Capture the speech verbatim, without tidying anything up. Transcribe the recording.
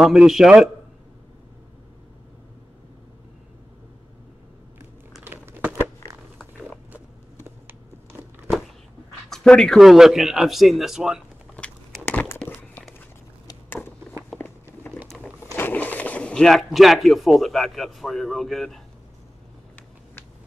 Want me to show it? It's pretty cool looking. I've seen this one. Jack, Jackie will fold it back up for you real good.